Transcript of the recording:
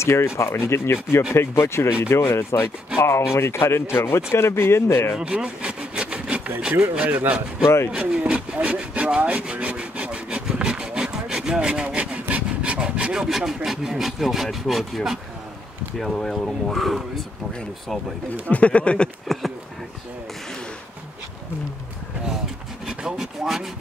Scary part when you're getting your pig butchered or you're doing it, it's like, oh, when you cut into it, what's going to be in there? Mm-hmm. They do it right or not. Right. Thing is, as it dries, are we going to put it in the water? No, no, oh, it'll become transparent. You can still head towards you the other way a little more too. It's a brand new saw blade too. Really? Don't whine.